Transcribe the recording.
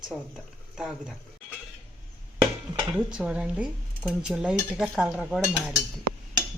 చూద్దాం, తాగుదాం. ఇప్పుడు చూడండి, కొంచెం లైట్గా కలర్ కూడా మారిద్ది.